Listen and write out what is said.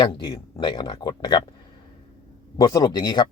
ยั่งยืนในอนาคตนะครับ บทสรุปอย่างนี้ครับ